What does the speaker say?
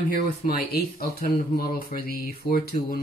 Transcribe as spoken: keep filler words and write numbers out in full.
I'm here with my eighth alternative model for the four two one.